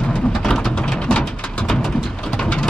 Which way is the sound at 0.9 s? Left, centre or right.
Left.